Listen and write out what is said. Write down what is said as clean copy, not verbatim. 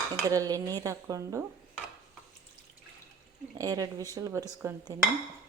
ಇದರಲ್ಲಿ ನೀರು ಹಾಕ್ಕೊಂಡು 2 ವಿಷಲ್ ಬರ್ಸ್ಕೊತೀನಿ.